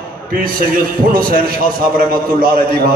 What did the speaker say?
پیر سید پھل حسین شاہ صاحب رحمۃ اللہ علیہ دی۔